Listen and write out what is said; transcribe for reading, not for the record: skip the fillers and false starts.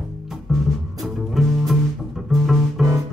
(no speech)